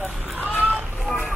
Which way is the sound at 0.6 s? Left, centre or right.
Right.